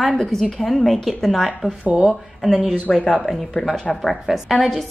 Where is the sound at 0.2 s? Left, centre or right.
Centre.